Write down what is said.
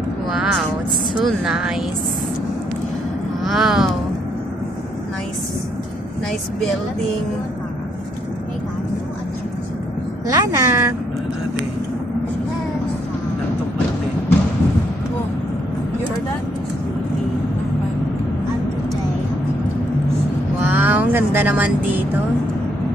Wow, it's so nice. Wow. Nice, nice building. Lana. Wala na ate. Nantok na ate. Oh, you heard that? Wow, ang ganda naman dito.